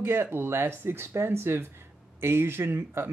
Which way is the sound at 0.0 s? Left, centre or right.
Right.